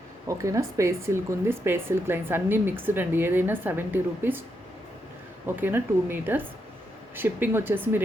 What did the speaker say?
ఓకేనా? Space silk ఉంది, space silk lines అన్నీ మిక్స్డ్ అండి. ఏదైనా 70 రూపీస్, ఓకేనా? 2 మీటర్స్. షిప్పింగ్ వచ్చేసి మీరు.